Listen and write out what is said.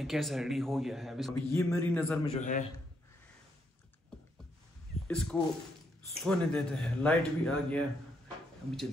कैसे रेडी हो गया है। अभी ये मेरी नज़र में जो है इसको सोने देते हैं। लाइट भी आ गया, अभी।